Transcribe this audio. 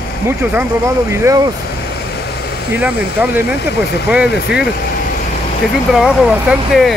Muchos han robado videos y lamentablemente pues se puede decir que es un trabajo bastante